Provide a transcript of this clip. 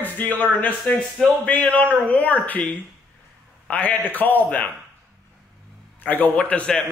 Dealer and this thing still being under warranty, I had to call them. I go, what does that